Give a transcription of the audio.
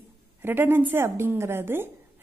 Redundancy அப்படிங்கிறது.